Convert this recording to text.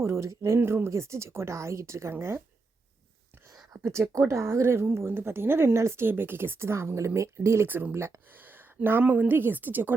ஒரு 2 room guest check out ஆகிட்டு இருக்காங்க. அப்போ செக் அவுட் ஆகிற ரூம் வந்து பார்த்திங்கன்னா 2 நாள் stay bag guest தான் அவங்களுமே டீலக்ஸ் ரூமில். நாம் வந்து guest check out.